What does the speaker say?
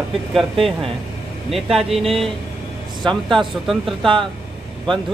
अर्पित करते हैं। नेताजी ने समता, स्वतंत्रता, बंधु।